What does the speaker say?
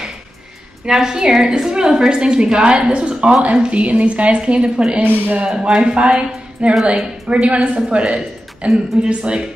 Now here, this is one of the first things we got. This was all empty, and these guys came to put in the Wi-Fi, and they were like, where do you want us to put it? And we just like